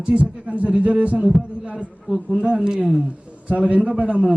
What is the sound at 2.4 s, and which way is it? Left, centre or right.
Speech, right.